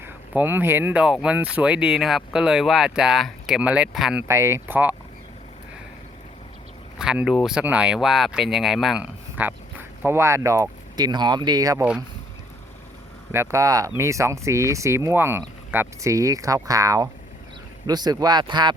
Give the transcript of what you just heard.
ผมเห็นดอกมันสวยดีนะครับ ก็เลยว่าจะเก็บเมล็ดพันธุ์ไปเพาะ พันธุ์ดูสักหน่อยว่าเป็นยังไงมั่งครับ เพราะว่าดอกกลิ่นหอมดีครับผม แล้วก็มีสองสีสีม่วงกับสีขาวๆ รู้สึกว่าถ้า